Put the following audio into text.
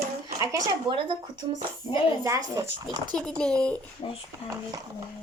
Arkadaşlar, bu arada kutumuzu size özel seçtik. Kedili. Ben şu pembeyi kullanıyorum.